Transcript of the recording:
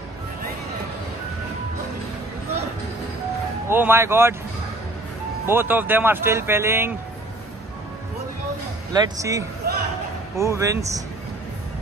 Oh my God, both of them are still peeling. Let's see who wins.